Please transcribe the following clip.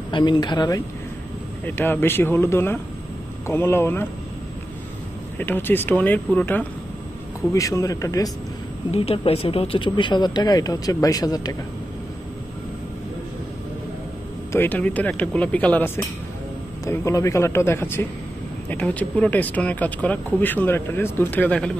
I mean ঘাড়ারাই। এটা বেশি হলুদও না, কমলাও না। এটা হচ্ছে স্টোনের পুরোটা, খুবই সুন্দর একটা ড্রেস। দুইটার প্রাইস, ওটা হচ্ছে 24,000 টাকা, এটা হচ্ছে 22,000 টাকা। তো এটার ভিতরে একটা গোলাপি কালার আছে, তো আমি গোলাপি কালারটাও দেখাচ্ছি। এটা হচ্ছে পুরোটা স্টোনের কাজ করা, খুবই সুন্দর একটা ড্রেস। দূর থেকে দেখালে।